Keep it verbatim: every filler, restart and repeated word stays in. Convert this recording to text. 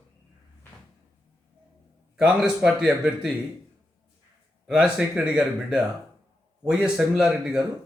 Congress party అభ్యర్థి రాజశేఖర రెడ్డి గారి బిడ్డ వైఎస్ షర్మిలారెడ్డి గారు.